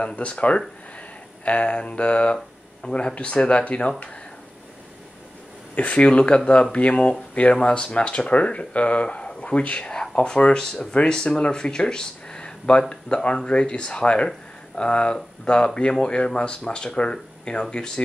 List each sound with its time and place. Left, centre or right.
0.0 s speech: left
5.8 s speech: left